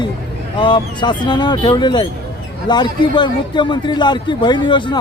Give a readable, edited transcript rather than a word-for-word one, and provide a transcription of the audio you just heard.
शासनानं ठेवलेल्या आहेत. लाडकी बहीण, मुख्यमंत्री लाडकी बहीण योजना.